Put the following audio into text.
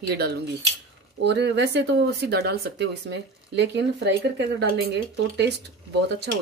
ये डालूंगी। और वैसे तो सीधा डाल सकते हो इसमें, लेकिन फ्राई करके अगर डालेंगे तो टेस्ट बहुत अच्छा हो।